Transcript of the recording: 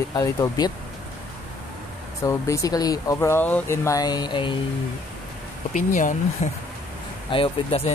a little bit. So basically, overall, in my opinion, I hope it doesn't.